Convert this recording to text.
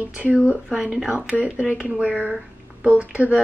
To find an outfit that I can wear both to the